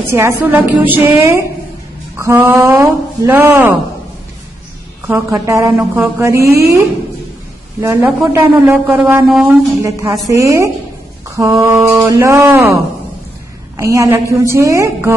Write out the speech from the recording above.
પછી આ શું લખ્યું છે? ખ લ. ખ ખટારાનો ખ કરી લ લખોટાનો લ કરવાનો, એટલે થશે ખ લ. અહીંયા લખ્યું છે ઘ.